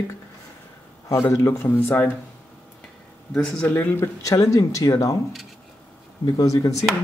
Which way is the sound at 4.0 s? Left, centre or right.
Left.